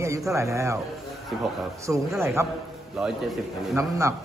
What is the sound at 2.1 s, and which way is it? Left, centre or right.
A man's voice, centre.